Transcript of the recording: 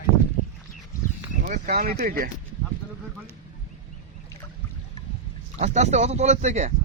আমাকে কামই তো এটা। আস্তে আস্তে অত তলের থেকে।